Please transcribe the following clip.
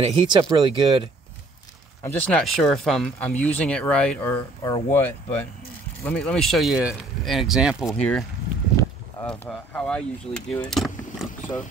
And it heats up really good. I'm just not sure if I'm using it right or what, but let me show you an example here of how I usually do it. So.